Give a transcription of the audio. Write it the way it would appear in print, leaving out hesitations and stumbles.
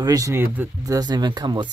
Originally, it doesn't even come with